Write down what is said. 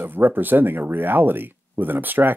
Of representing a reality with an abstraction.